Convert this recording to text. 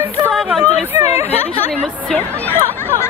Fort intéressante et riche en émotions.